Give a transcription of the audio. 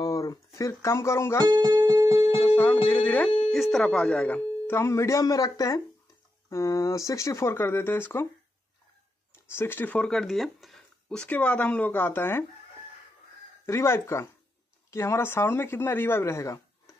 और फिर कम करूँगा तो साउंड धीरे धीरे इस तरफ आ जाएगा। तो हम मीडियम में रखते हैं, 64 कर देते हैं इसको, 64 कर दिए। उसके बाद हम लोग का आता है रिवाइव का, कि हमारा साउंड में कितना रिवाइव रहेगा।